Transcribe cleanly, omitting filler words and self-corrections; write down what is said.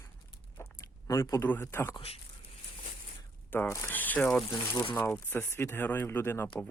Ну і по-друге, також. Так, ще один журнал — це "Світ героїв Людина Павук".